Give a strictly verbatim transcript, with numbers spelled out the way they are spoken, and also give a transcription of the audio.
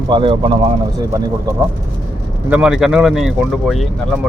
பாதுகாப்பான வாகன வசதி பண்ணி கொடுத்துட்றோம். இந்த மாதிரி கன்றுகளை நீங்கள் கொண்டு போய் நல்ல முறையில்.